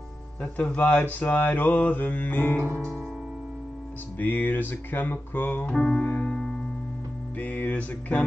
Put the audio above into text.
Let the vibe slide over me. This beat is a chemical, yeah. Beat is a chemical.